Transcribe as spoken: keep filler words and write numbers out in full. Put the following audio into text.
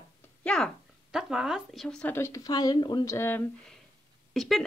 Ja, das war's. Ich hoffe, es hat euch gefallen und ähm, ich bin